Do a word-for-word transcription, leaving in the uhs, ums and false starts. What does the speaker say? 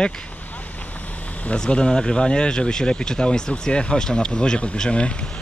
Za zgodę na nagrywanie, żeby się lepiej czytało instrukcję. Chodź tam na podwozie podpiszemy.